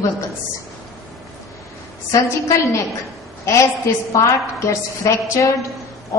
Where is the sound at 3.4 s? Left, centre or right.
Left.